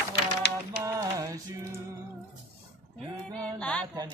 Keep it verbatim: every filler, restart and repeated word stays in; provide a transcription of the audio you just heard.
Maju.